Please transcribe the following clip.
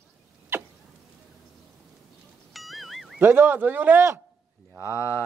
જોઈ દો, જોયું ને? હા.